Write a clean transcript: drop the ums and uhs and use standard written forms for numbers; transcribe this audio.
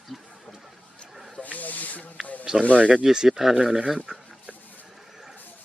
220 ผ่านแล้วนะครับ